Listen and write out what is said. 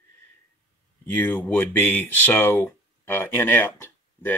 You would be so inept that